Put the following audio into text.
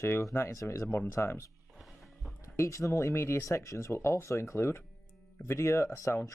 II, 1970s and modern times. Each of the multimedia sections will also include video, a sound.